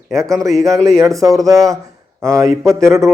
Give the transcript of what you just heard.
ಯಾಕಂದ್ರೆ ಈಗಾಗಲೇ 2022.